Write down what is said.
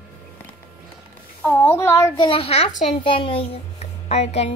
All are gonna hatch and then we are gonna.